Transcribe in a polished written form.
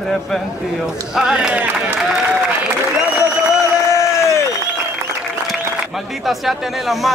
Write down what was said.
Arrepentido. Maldita sea tener las manos.